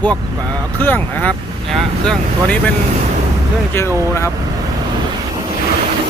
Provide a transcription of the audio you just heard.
พวกเครื่องนะครับนะฮะเครื่องตัวนี้เป็นเครื่อง JO นะครับ